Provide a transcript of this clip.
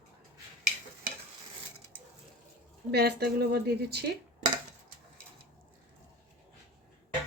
বেরেস্তাগুলো আবার দিয়ে দিচ্ছি।